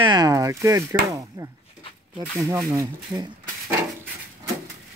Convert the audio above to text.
Yeah, good girl. Here, that can help me. Okay.